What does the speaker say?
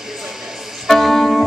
Is like this.